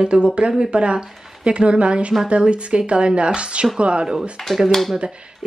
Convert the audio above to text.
To opravdu vypadá jak normálně, že máte lidský kalendář s čokoládou, tak vyhodnete.